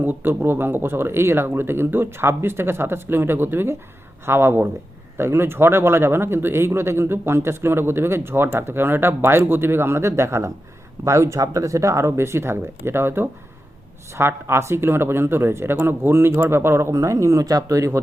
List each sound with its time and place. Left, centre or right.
0.0 s a man's voice: right
16.9 s speech: right